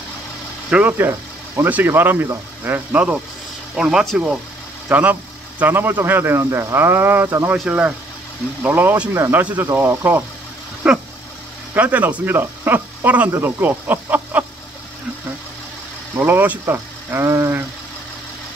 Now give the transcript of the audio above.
즐겁게 보내시기 바랍니다. 예, 나도 오늘 마치고 잔업을 좀 해야 되는데, 아, 잔업하기 싫네. 놀러 가고 싶네. 날씨도 좋고. 갈 데는 없습니다. 오라는 데도 없고. 놀러 가고 싶다.